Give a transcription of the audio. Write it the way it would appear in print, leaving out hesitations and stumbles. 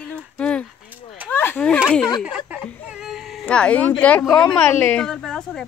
Ay, usted cómale. Todo el pedazo de